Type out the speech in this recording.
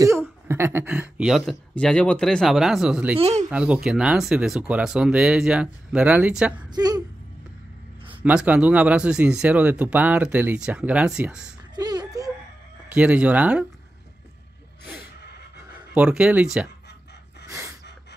Tío. Y yo ya llevo 3 abrazos, Licha. Sí. Algo que nace de su corazón de ella. ¿Verdad, Licha? Sí. Más cuando un abrazo es sincero de tu parte, Licha. Gracias. Sí, tío. ¿Quieres llorar? ¿Por qué, Licha?